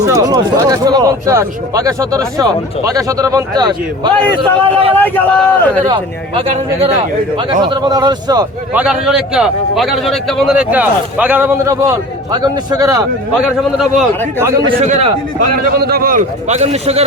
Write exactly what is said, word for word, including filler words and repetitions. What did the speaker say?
বাঘা ষোলো পঞ্চাশ, বাঘা সতেরোশো, বাঘা সতেরো পঞ্চাশ, বাঘা সতেরো পঞ্চাশ, বাঘা আঠারোশো গেরা, বাঘা সতেরো পঞ্চাশ আঠারোশো, বাঘা আঠারোশো রেখা, বাঘা আঠারোশো রেখা পনেরো রেখা, বাঘা আঠারো পনেরো ডবল, বাঘা উনিশশো গেরা, বাঘা আঠারোশো পনেরো ডবল, বাঘা উনিশশো গেরা, বাঘা আঠারোশো পনেরো ডবল, বাঘা উনিশশো গেরা।